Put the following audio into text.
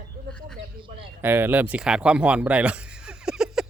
อุณหภูมิแบบนี้บ่ได้ เออเริ่มสิขาดความร้อนบ่ได้แล้ว